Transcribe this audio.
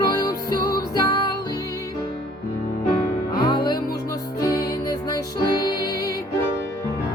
Всю взяли, але мужності не знайшли.